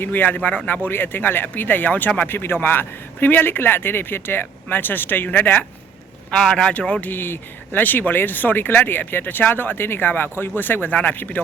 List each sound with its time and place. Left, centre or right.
0.0 s speech: left
6.3 s speech: centre
7.1 s speech: left